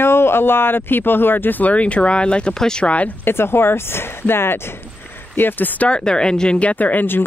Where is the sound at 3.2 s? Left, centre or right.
Left.